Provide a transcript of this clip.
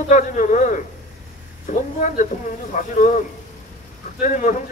따지면은 전두환 대통령도 사실은 그때는 뭐.